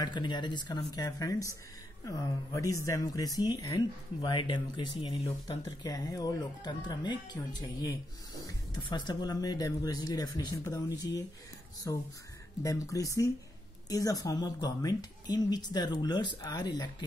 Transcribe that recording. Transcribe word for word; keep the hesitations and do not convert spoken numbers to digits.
करने जा रहे हैं जिसका नाम क्या है friends, what is democracy and why democracy, यानी लोकतंत्र क्या है और लोकतंत्र हमें क्यों चाहिए। तो first of all हमें डेमोक्रेसी की डेफिनेशन पता होनी चाहिए। So democracy is a form of government in which the rulers are elected.